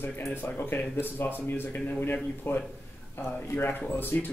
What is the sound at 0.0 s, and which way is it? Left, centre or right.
Speech, left.